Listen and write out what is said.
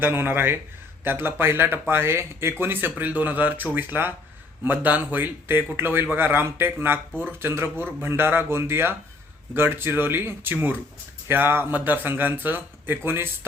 मतदान होणार आहे. त्यातला पहिला टप्पा आहे 19 एप्रिल 2024ला मतदान होईल. ते कुठलं होईल बघा, रामटेक, नागपूर, चंद्रपूर, भंडारा, गोंदिया, गडचिरोली, चिमूर ह्या मतदारसंघांचं 19.